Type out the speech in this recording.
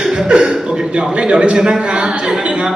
โอเคหยอกเล่นหยอกเล่นเชิญนั่งครับเชิญนั่งครับ